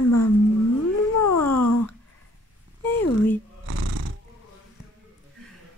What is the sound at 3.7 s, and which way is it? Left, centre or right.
Snoring, right.